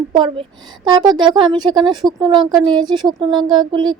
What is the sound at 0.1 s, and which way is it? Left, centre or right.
Speech, centre.